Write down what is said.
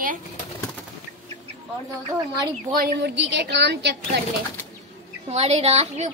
और दोस्तों हमारी बोनी मुर्गी के काम चेक कर ले, हमारी रात भी।